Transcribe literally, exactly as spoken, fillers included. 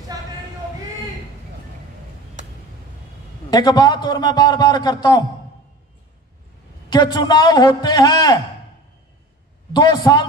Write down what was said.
एक बात और मैं बार बार करता हूं कि चुनाव होते हैं दो साल।